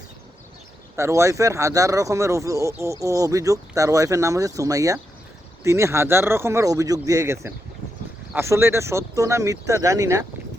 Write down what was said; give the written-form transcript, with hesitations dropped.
তার ওয়াইফের হাজার রকমের অভিযোগ। তার ওয়াইফের নাম হচ্ছে সুমাইয়া। তিনি হাজার রকমের অভিযোগ দিয়ে গেছেন। আসলে এটা সত্য না মিথ্যা জানি না।